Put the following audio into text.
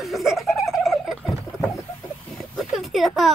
Lift it up.